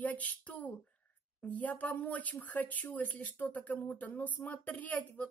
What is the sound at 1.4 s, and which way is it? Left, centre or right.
Speech, left.